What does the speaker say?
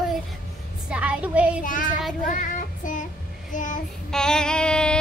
Sideways and sideways. And.